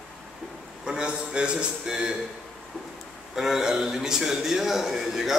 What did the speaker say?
Bueno, al inicio del día llegamos.